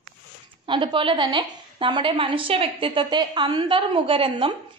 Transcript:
അതുപോലെ തന്നെ നമ്മുടെ മനുഷ്യ വ്യക്തിത്വത്തെ അന്തർമുഖരെന്നും